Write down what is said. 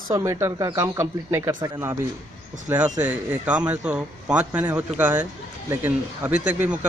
100 metre का काम complete नहीं कर सकते। अभी उस लिहाज से ये काम है तो 5 महीने हो चुका है, लेकिन अभी तक भी।